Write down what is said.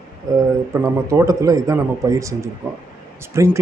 இப்போ நம்ம தோட்டத்தில் இதுதான் நம்ம பயிர் செஞ்சுருக்கோம். ஸ்ப்ரிங்க்லர்.